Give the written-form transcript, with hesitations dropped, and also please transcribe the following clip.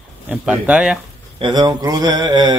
En pantalla. Ese es un cruce.